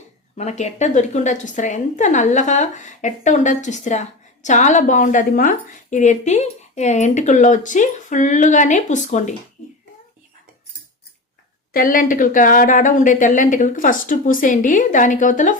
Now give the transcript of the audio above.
మనకి ఎట్ట దొరికి ఉండదు చూస్తారా, ఎంత నల్లగా ఎట్ట ఉండదు చూస్తారా, చాలా బాగుండదు మా. ఇది ఎత్తి ఎంటుకల్లో వచ్చి ఫుల్గానే పూసుకోండి. తెల్ల ఎంటుకలకి ఆడాడ ఉండే తెల్ల ఎంటుకలకి ఫస్ట్ పూసేయండి. దానికి అవతల.